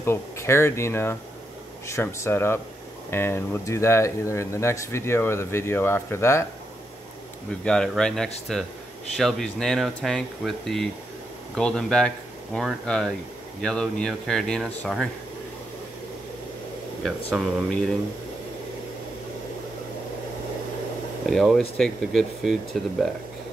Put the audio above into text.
Caridina shrimp setup, and we'll do that either in the next video or the video after that. We've got it right next to Shelby's nano tank with the golden back orange, yellow Neocaridina, sorry. Got some of them eating. They always take the good food to the back.